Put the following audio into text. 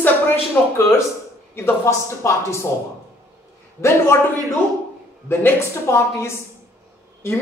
Separation occurs if the first part is over. Then what do we do? The next part is